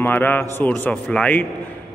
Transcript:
हमारा source of light.